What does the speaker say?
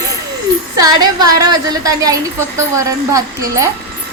12:30 वाजलेत आणि आईने फक्त वरण भात केलाय.